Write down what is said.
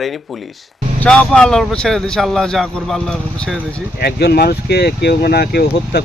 Police. যা আল্লাহর উপর ছেড়ে দিয়েছি, আল্লাহ যা করবে আল্লাহর উপর ছেড়ে দিয়েছি। একজন মানুষকে কেউ না কেউ হত্যা।